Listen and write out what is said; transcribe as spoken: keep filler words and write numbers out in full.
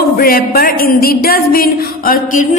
Wrapper in the dustbin. और kid ने।